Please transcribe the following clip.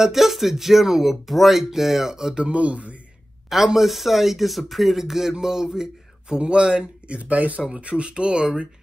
Now, that's the general breakdown of the movie. I must say this is a pretty good movie. For one, it's based on a true story.